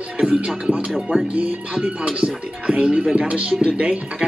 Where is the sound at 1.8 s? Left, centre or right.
Right.